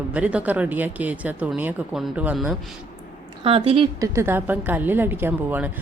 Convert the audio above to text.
ഇവരിതൊക്കെ റെഡിയാക്കി വെച്ചാൽ തുണിയൊക്കെ കൊണ്ടുവന്ന് അതിലിട്ടിട്ട് ഇതാ ഇപ്പം കല്ലിലടിക്കാൻ പോവാണ്.